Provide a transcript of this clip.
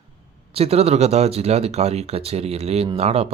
ಚಿತ್ರದುರ್ಗದ ಜಿಲ್ಲಾಧಿಕಾರಿ ಕಚೇರಿಯಲ್ಲಿ ನಾಡ.